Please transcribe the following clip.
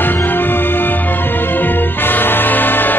(no speech)